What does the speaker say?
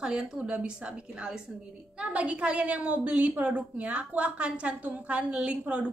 Kalian tuh udah bisa bikin alis sendiri. Nah, bagi kalian yang mau beli produknya, aku akan cantumkan link produk.